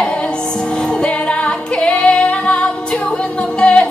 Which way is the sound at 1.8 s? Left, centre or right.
Centre.